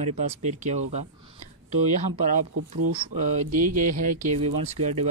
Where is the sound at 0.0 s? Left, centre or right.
Centre.